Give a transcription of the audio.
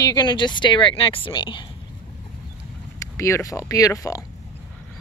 You're gonna just stay right next to me. Beautiful, beautiful.